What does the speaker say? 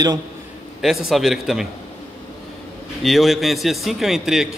Viram essa Saveiro aqui também. E eu reconheci assim que eu entrei aqui.